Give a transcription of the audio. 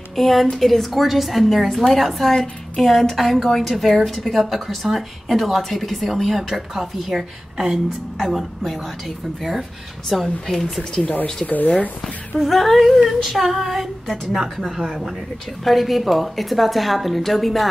And it is gorgeous and there is light outside, and I'm going to Verve to pick up a croissant and a latte because they only have drip coffee here and I want my latte from Verve. So I'm paying $16 to go there. Rise and shine. That did not come out how I wanted it to. Party people, it's about to happen. Adobe Max.